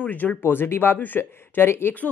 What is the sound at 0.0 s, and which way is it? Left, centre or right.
Speech, left.